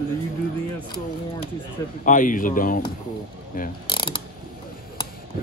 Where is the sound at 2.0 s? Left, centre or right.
Left.